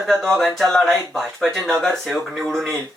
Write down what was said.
त्या दोघांच्या लढाईत भाजपाचे नगरसेवक निवडून येईल.